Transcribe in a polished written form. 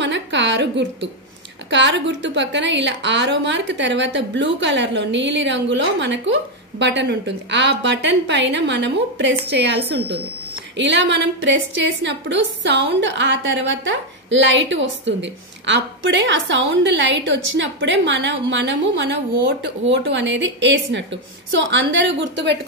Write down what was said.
మన కారు గుర్తు. కారు గుర్తు పక్కన ఇలా ఆరో మార్క్, తర్వాత బ్లూ కలర్ లో నీలి రంగులో మనకు బటన్ ఉంటుంది. ఆ బటన్ పైన మనము ప్రెస్ చేయాల్సి ఉంటుంది. ఇలా మనం ప్రెస్ చేసినప్పుడు సౌండ్, ఆ తర్వాత లైట్ వస్తుంది. అప్పుడే ఆ సౌండ్ లైట్ వచ్చినప్పుడే మనము మన ఓటు అనేది వేసినట్టు. సో అందరూ గుర్తుపెట్టుకో.